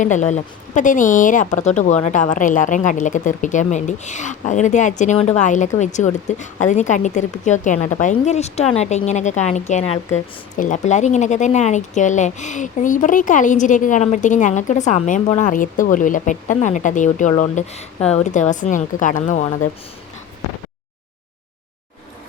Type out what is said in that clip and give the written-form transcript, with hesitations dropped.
ഉണ്ടല്ലോ അല്ലേ. അപ്പോൾ അതേ നേരെ അപ്പുറത്തോട്ട് പോകണം കേട്ടോ, അവരുടെ എല്ലാവരുടെയും കണ്ണിലൊക്കെ തെറിപ്പിക്കാൻ വേണ്ടി. അങ്ങനെ ദേ അച്ഛനെ കൊണ്ട് വായിലൊക്കെ വെച്ച് കൊടുത്ത് അതിന് കണ്ണി തെറിപ്പിക്കുകയൊക്കെയാണ് കേട്ടോ. ഭയങ്കര ഇഷ്ടമാണ് കേട്ടോ ഇങ്ങനെയൊക്കെ കാണിക്കാൻ ആൾക്ക്. എല്ലാ പിള്ളേരും ഇങ്ങനെയൊക്കെ തന്നെ ആയിരിക്കും അല്ലേ. ഇവരുടെ ഈ കളിയും ചിരിയൊക്കെ കാണുമ്പോഴത്തേക്കും ഞങ്ങൾക്കിവിടെ സമയം പോകണ അറിയത്ത് പോലുമില്ല. പെട്ടെന്നാണ് കേട്ടോ ദേവുട്ടി ഉള്ളതുകൊണ്ട് ഒരു ദിവസം ഞങ്ങൾക്ക് കടന്നു പോണത്.